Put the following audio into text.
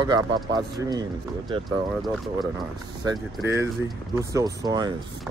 Jogar pra Patos de Minas. O Tetão é doutora, nós. 113 dos seus sonhos.